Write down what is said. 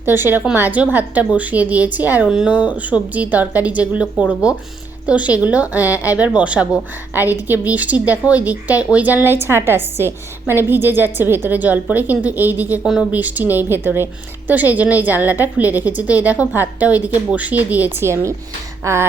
তো সেরকম আজও ভাতটা বসিয়ে দিয়েছি, আর অন্য সবজি তরকারি যেগুলো করব তো সেগুলো এবার বসাবো। আর এদিকে বৃষ্টির দেখো ওই দিকটায় ওই জানলায় ছাট আসছে, মানে ভিজে যাচ্ছে ভেতরে জল পড়ে, কিন্তু এই দিকে কোনো বৃষ্টি নেই ভেতরে, তো সেই জন্য এই জানলাটা খুলে রেখেছি। তো এই দেখো ভাতটা ওইদিকে বসিয়ে দিয়েছি আমি। আর